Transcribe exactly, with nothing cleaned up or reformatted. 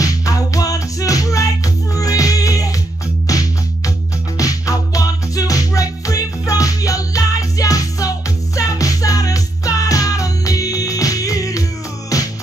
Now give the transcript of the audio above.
I want to break free. I want to break free from your lies. You're so self-satisfied. I don't need you.